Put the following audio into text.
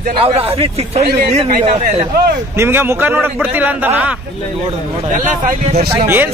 ಅವ್ರು ಆ ರೀತಿ ಕೈಲಿ ನೀರಿನ ವ್ಯವಸ್ಥೆ ಇಲ್ಲ. ನಿಮ್ಗೆ ಮುಖ ನೋಡಕ್ ಬಿಡ್ತಿಲ್ಲ ಅಂತನಾ? ಏನ್?